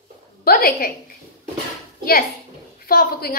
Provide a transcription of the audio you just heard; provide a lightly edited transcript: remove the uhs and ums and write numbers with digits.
Birthday cake. Yes, for Quỳnh.